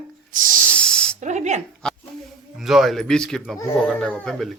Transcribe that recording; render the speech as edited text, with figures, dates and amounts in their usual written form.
રોહી બેન. જો એટલે બિસ્કિટ નો ભૂકો કરી નાખ્યો ફેમિલી.